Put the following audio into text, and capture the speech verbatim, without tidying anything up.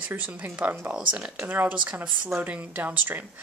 Threw some ping pong balls in it, and they're all just kind of floating downstream.